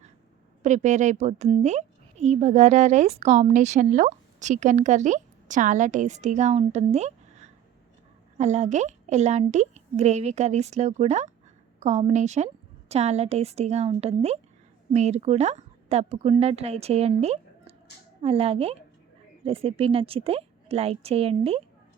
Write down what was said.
Prepare అయిపోతుంది. ఈ bagara rice కాంబినేషన్లో చికెన్ కర్రీ చాలా టేస్టీగా ఉంటుంది. అలాగే ఎలాంటి గ్రేవీ కర్రీస్లో కూడా కాంబినేషన్ చాలా టేస్టీగా ఉంటుంది. మీరు కూడా తప్పకుండా ట్రై చేయండి. అలాగే రెసిపీ నచ్చితే లైక్ చేయండి.